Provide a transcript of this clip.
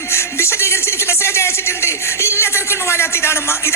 വിശദീകരിച്ച് എനിക്ക് മെസ്സേജ് അയച്ചിട്ടുണ്ട്. ഇല്ല, തർക്കുൽ മുവാലാത്ത് ഇതാണ്.